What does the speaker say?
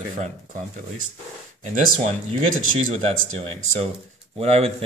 The front clump at least. And this one, you get to choose what that's doing. So what I would